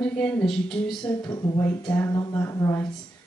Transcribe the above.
Again, as you do so, put the weight down on that right.